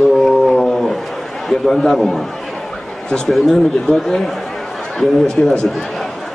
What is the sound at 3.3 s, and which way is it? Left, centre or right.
Speech, centre.